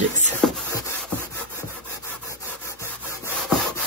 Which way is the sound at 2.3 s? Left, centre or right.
Centre.